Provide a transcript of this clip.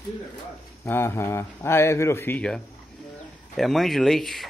Aham. Ah, é, virou filho já. É mãe de leite.